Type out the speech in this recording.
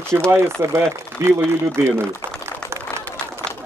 Відчуває себе білою людиною.